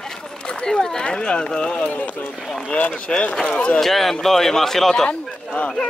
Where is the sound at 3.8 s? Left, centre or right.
Centre.